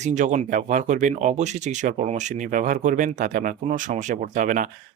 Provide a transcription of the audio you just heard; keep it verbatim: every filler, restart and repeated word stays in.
যখন ব্যবহার করবেন, অবশ্যই চিকিৎসকের পরামর্শ নিয়ে ব্যবহার করবেন, তাতে আপনার কোনো সমস্যা পড়তে হবে না।